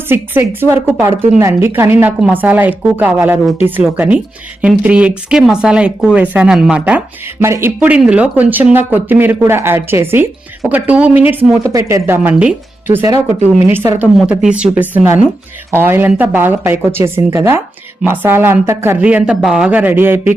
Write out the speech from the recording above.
6 eggs వరకు పడుతుందండి, కానీ నాకు మసాలా ఎక్కువ కావాలా రోటీస్లో, కానీ నేను 3 ఎగ్స్కి మసాలా ఎక్కువ వేసాను అనమాట. మరి ఇప్పుడు ఇందులో కొంచెంగా కొత్తిమీర కూడా యాడ్ చేసి ఒక 2 మినిట్స్ మూత పెట్టేద్దామండి. చూసారా, ఒక 2 మినిట్స్ తర్వాత మూత తీసి చూపిస్తున్నాను. ఆయిల్ అంతా బాగా పైకి వచ్చేసింది కదా, మసాలా అంతా కర్రీ అంతా బాగా రెడీ అయిపోయి.